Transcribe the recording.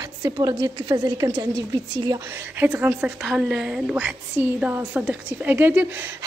السيبوره ديال التلفازه اللي كانت عندي في بيت سيليا، حيت غنصيفطها لواحد السيدة صديقتي في اكادير.